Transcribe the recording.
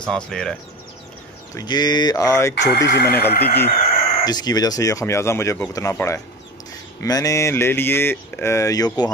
सांस ले रहा है। तो ये एक छोटी सी मैंने गलती की जिसकी वजह से ये खमियाजा मुझे भुगतना पड़ा है। मैंने ले लिए योको।